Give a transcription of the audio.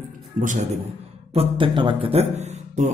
বসায় দেব প্রত্যেকটা বাক্যতে। তো।